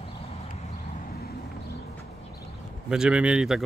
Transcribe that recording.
Będziemy mieli taką